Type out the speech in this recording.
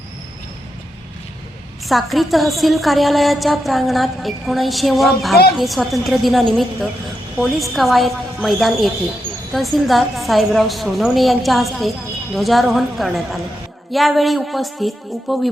साक्री तहसील कार्यालयाच्या प्रांगणात 79वा भारतीय स्वातंत्र्य दिनानिमित्त पोलीस कवायत मैदान येथे तहसीलदार साहेबराव सोनवणे यांच्या हस्ते ध्वजारोहण करण्यात आले. यावेळी उपस्थित.